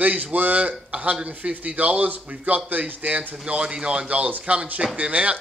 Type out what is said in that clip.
These were $150. We've got these down to $99. Come and check them out.